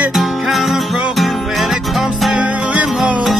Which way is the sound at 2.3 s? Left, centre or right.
Right.